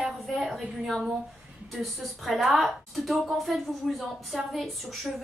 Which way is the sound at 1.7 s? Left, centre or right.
Centre.